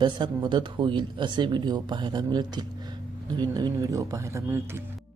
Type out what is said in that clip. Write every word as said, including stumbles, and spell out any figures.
अभ्यासात मदत होईल असे व्हिडिओ पाहायला मिळतील, नवीन नवीन व्हिडिओ पाहायला मिळतील.